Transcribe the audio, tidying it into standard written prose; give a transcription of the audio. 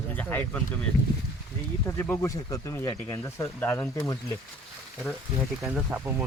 म्हणजे हाईट पण कमी आहे. म्हणजे इथं जे बघू शकता तुम्ही या ठिकाणी, जसं दादांनी ते म्हटले, तर ह्या ठिकाणी जसं आपण.